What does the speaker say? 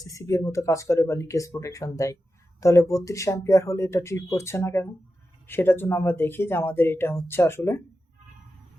CCB এর মতো কাজ করে বা লিকেজ প্রোটেকশন দেয়। তাহলে 32 অ্যাম্পিয়ার হলে এটা ট্রিপ করছে না কেন? সেটার জন্য আমরা দেখি যে আমাদের এটা হচ্ছে আসলে।